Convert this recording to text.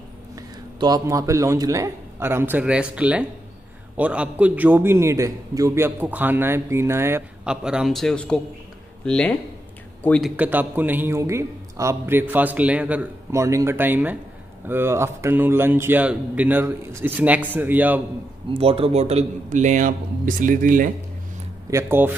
तो आप वहाँ पे लॉन्च लें, आराम से रेस्ट लें और आपको जो भी नीड है, जो भी आपको खाना है पीना है, आप आराम से उसको लें, कोई दिक्कत आपको नहीं होगी। आप ब्रेकफास्ट लें अगर मॉर्निंग का टाइम है, आफ्टरनून लंच या डिनर, स्नैक्स या वाटर बॉटल लें, आप बिसलेरी लें या कॉफ़ी।